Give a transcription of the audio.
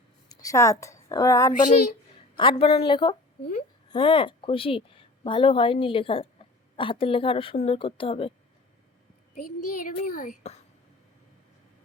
7। আবার 8 বানান, 8 বানান লেখো। হ্যাঁ, খুশি। ভালো হয়নি লেখা, হাতের লেখা আরো সুন্দর করতে হবে। পেন দিয়ে এরমই হয়।